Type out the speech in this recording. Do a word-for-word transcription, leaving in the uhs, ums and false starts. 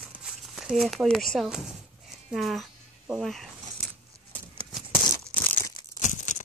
Try it for yourself. Nah, for my.